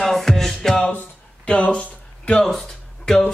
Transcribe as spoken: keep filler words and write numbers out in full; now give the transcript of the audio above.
Selfish ghost, ghost, ghost, ghost.